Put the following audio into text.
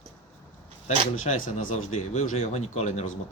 Так залишається назавжди. Ви вже його ніколи не розмотаєте.